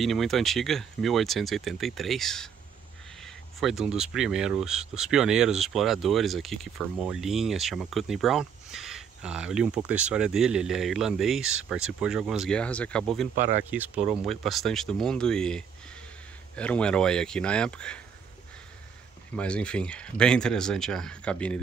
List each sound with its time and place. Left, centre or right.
0.0 s speech: centre
13.3 s speech: right
13.7 s speech: centre
19.3 s speech: centre